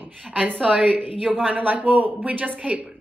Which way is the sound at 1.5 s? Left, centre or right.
Right.